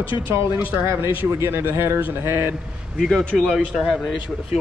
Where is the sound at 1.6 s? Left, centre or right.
Right.